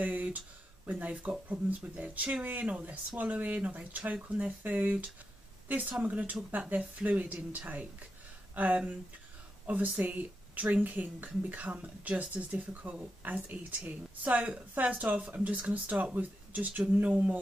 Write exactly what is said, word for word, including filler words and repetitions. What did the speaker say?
Food when they've got problems with their chewing or their swallowing or they choke on their food. This time I'm gonna talk about their fluid intake. Um, obviously drinking can become just as difficult as eating. So first off, I'm just gonna start with just your normal